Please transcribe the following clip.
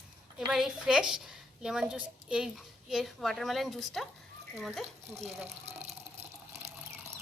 এবার এই fresh lemon juice, এর ওয়াটারমেলন জুসটা এর মধ্যে দিয়ে দেবো।